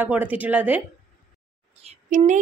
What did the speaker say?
കൊടുത്തിട്ടുള്ളത്. പിന്നെ.